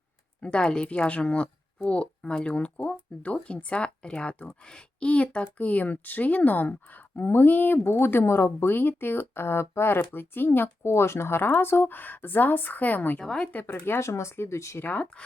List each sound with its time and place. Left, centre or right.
0.4 s a woman's voice: centre; by 13.2 s left
13.2 s speech: centre
13.7 s speech: left
14.1 s speech: left
14.8 s speech: left